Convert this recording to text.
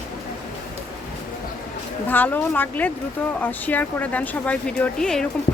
ভালো লাগলে দ্রুত শেয়ার করে দেন সবাই ভিডিওটি। এরকম।